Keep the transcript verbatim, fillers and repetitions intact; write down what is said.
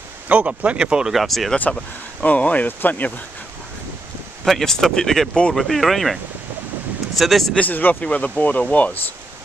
Oh, got plenty of photographs here. Let's have a... Oh, there's plenty of plenty of stuff here to get bored with here anyway. So this this is roughly where the border was.